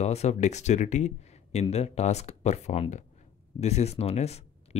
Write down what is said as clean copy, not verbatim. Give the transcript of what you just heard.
Loss of dexterity in the task performed. This is known as